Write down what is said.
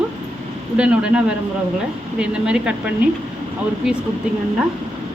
உடனுடனே வரும் உறவுகளை. இதை இந்த மாதிரி கட் பண்ணி ஒரு பீஸ் கொடுத்தீங்கன்னா.